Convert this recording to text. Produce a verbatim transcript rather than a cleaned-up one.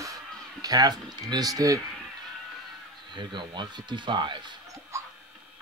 Calf missed it. Here we go, one fifty-five.